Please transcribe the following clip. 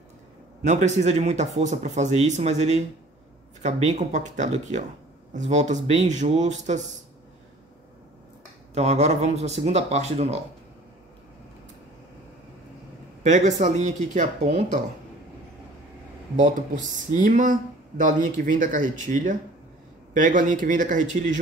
Não precisa de muita força para fazer isso, mas ele fica bem compactado aqui, ó. As voltas bem justas. Então agora vamos para a segunda parte do nó. Pego essa linha aqui que é a ponta, ó. Boto por cima da linha que vem da carretilha. Pego a linha que vem da carretilha e